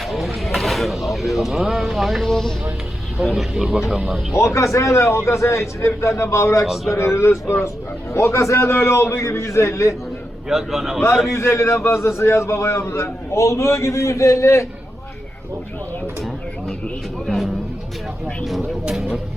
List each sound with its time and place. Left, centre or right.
0.1 s a sound: centre
3.2 s speech: centre
3.7 s speech: centre
4.4 s a man's voice: left
10.5 s speech: centre
11.3 s a man's voice: left
17.2 s music: centre
18.4 s a sound: centre